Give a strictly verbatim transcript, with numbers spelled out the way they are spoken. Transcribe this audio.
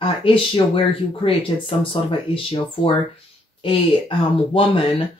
uh, issue where you created some sort of an issue for a um, woman.